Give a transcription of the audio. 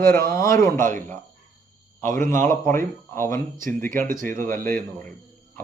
ആരും ഉണ്ടാകില്ല. അവർ നാളെ പറയും അവൻ ചിന്തിക്കാണ്ട് ചെയ്തതല്ലേ എന്ന് പറയും.